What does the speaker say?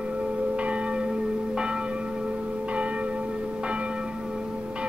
(no speech)